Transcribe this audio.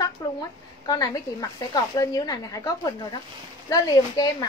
Sắc luôn á. Con này mấy chị mặc sẽ cọt lên như thế này này, hãy có hình rồi đó. Lên liền cho em mã.